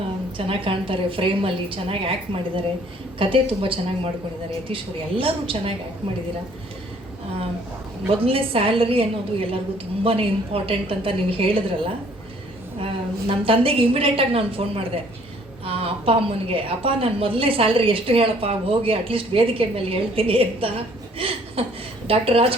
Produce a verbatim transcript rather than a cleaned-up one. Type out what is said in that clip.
ಚೆನ್ನಾಗಿ ಕಾಣ್ತಾರೆ ಫ್ರೇಮಲ್ಲಿ, ಚೆನ್ನಾಗಿ ಆ್ಯಕ್ಟ್ ಮಾಡಿದ್ದಾರೆ, ಕತೆ ತುಂಬ ಚೆನ್ನಾಗಿ ಮಾಡ್ಕೊಂಡಿದ್ದಾರೆ. ಯತೀಶ್ ಅವರು, ಎಲ್ಲರೂ ಚೆನ್ನಾಗಿ ಆ್ಯಕ್ಟ್ ಮಾಡಿದ್ದೀರಾ. ಮೊದಲನೇ ಸ್ಯಾಲರಿ ಅನ್ನೋದು ಎಲ್ಲರಿಗೂ ತುಂಬಾ ಇಂಪಾರ್ಟೆಂಟ್ ಅಂತ ನೀವು ಹೇಳಿದ್ರಲ್ಲ, ನಮ್ಮ ತಂದೆಗೆ ಇಮಿಡಿಯೇಟಾಗಿ ನಾನು ಫೋನ್ ಮಾಡಿದೆ, ಅಪ್ಪ ಅಮ್ಮನಿಗೆ, ಅಪ್ಪ, ನಾನು ಮೊದಲನೇ ಸ್ಯಾಲ್ರಿ ಎಷ್ಟು ಹೇಳಪ್ಪ, ಹೋಗಿ ಅಟ್ಲೀಸ್ಟ್ ವೇದಿಕೆ ಮೇಲೆ ಹೇಳ್ತೀನಿ ಅಂತ. ಡಾಕ್ಟರ್ ರಾಜ್.